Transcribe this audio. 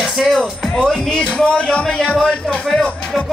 Deseos. Hoy mismo yo me llevo el trofeo.